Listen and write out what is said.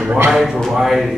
Wide variety.